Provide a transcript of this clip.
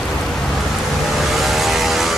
(no speech)